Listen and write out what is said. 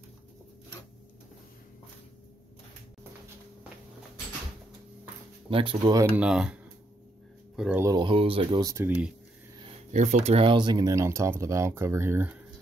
Next, we'll go ahead and put our little hose that goes to the air filter housing and then on top of the valve cover here.